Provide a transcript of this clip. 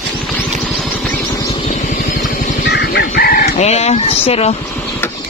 Ayan, sir, oh.